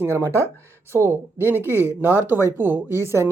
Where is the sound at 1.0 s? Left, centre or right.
Left.